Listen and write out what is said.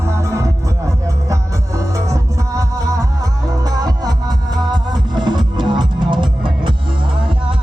เมื่อแจ่มจันทร์ส่งสายตามา อยากเข้าไปหาอยาก